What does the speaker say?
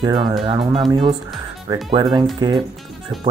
Quieren ordenar una, amigos, recuerden que se puede.